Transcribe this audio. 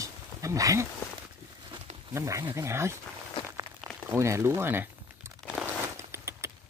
Năm lạng. Năm lạng rồi cả nhà ơi. Coi nè, lúa nè.